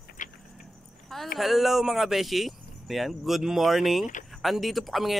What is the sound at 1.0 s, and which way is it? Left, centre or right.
Speech, centre.